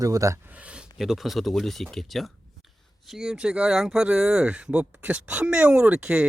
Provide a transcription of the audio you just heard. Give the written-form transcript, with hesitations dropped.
보다 높은 소득 올릴 수 있겠죠. 지금 제가 양파를 뭐 계속 판매용으로 이렇게